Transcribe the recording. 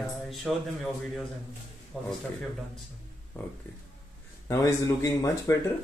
I showed them your videos and all the stuff you've done. So. Okay. Now he's looking much better.